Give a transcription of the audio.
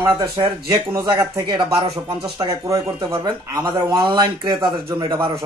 বাংলাদেশের যে কোনো জায়গা থেকে এটা 1250 টাকায় ক্রয় করতে পারবেন। আমাদের অনলাইন ক্রেতাদের জন্য এটা 1200।